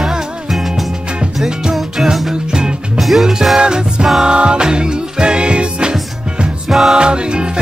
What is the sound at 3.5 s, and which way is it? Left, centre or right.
Music, centre.